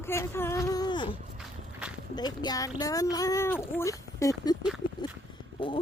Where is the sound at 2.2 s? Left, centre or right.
Centre.